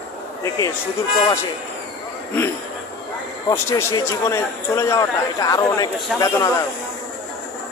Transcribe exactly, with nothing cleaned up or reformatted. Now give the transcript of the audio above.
রেখে সুদূর প্রবাসে কষ্টের সেই জীবনে চলে যাওয়াটা, এটা আরও অনেক বেদনাদায়ক।